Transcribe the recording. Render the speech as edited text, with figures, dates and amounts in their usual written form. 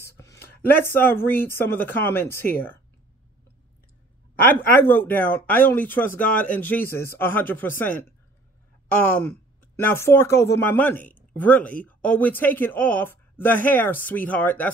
Let's read some of the comments here. I wrote down, I only trust God and Jesus 100%. Now fork over my money, really, or we're taking off the hair, sweetheart.